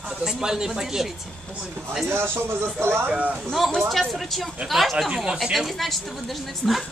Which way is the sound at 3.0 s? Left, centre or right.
Right.